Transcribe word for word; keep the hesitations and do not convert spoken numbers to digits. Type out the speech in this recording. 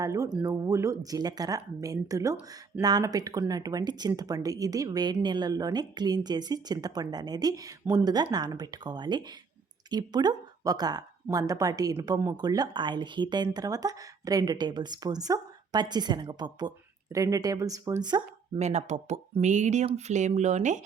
నువ్వులు, జీలకర్ర, మెంతులు, నానబెట్టుకున్నటువంటి చింతపండు. ఇది వేడి నీళ్ళల్లోనే క్లీన్ చేసి చింతపండు అనేది ముందుగా నానబెట్టుకోవాలి. ఇప్పుడు ఒక మందపాటి ఇనుప మూకుడులో ఆయిల్ హీట్ అయిన తర్వాత రెండు టేబుల్ స్పూన్స్ పచ్చిశనగపప్పు, రెండు టేబుల్ స్పూన్స్ మినపప్పు మీడియం ఫ్లేమ్లోనే.